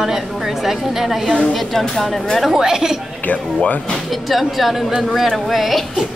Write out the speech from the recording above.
On it for a second, and I yelled, "Get dunked on," and ran away. Get what? Get dunked on and then ran away.